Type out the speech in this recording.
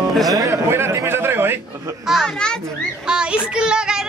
पहिला तिमी जत्रै हो है। स्कुल लगाएर।